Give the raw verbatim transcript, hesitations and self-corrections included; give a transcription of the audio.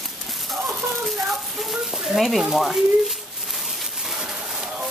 Oh, Maybe more.